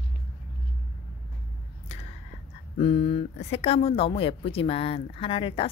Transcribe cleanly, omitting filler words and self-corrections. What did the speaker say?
색감은 너무 예쁘지만 하나를.